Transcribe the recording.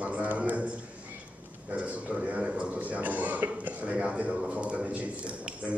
Parlarne per sottolineare quanto siamo legati da una forte amicizia.